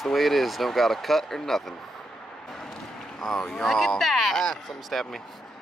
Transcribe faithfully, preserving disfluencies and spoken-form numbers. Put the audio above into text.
The way it is, don't got a cut or nothing. Oh, y'all. Look at that. Ah, something stabbed me.